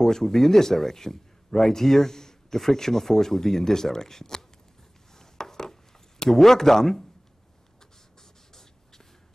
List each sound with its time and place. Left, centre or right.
0.0 s a man's voice: centre
5.1 s a sound: centre
8.2 s beatboxing: centre